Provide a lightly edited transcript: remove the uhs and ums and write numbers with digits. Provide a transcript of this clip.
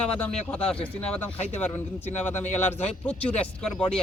বাদাম নিয়ে কথা আসে, চীনা বাদাম খাইতে পারবেন, কিন্তু চীনা বাদাম অ্যালার্জি হয়, প্রচুর অ্যাসিড করে, বডি।